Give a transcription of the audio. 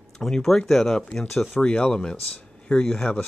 When you break that up into three elements, here you have a